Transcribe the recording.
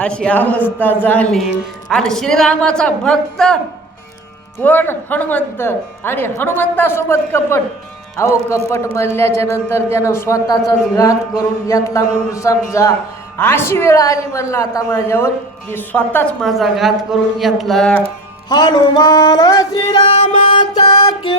अशी अवस्था झाली. आणि श्रीरामाचा भक्त कोण? हनुमंत. आणि हनुमंतासोबत कपट. अहो, कपट म्हणल्याच्या नंतर त्यानं स्वतःचाच घात करून घेतला म्हणून समजा. अशी वेळ आली म्हणला आता माझ्यावर, मी स्वतःच माझा घात करून घेतला. हनुमान श्रीरामाचा.